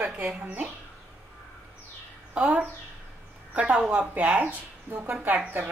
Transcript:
रखे हैं हमने, और कटा हुआ प्याज धोकर काट कर।